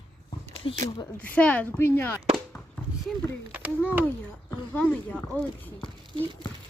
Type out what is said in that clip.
Все, зупиняй. Всім привіт, це знову я, з вами я, Олексій. І